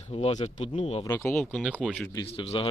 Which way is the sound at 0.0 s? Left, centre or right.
Left.